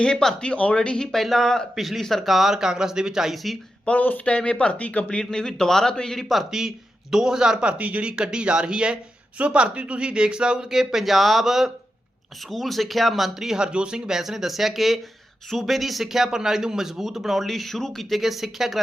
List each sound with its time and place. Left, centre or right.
0.0 s speech: centre
1.7 s speech: centre
3.3 s a man's voice: centre
3.8 s speech: left
5.2 s speech: centre
6.5 s a man's voice: centre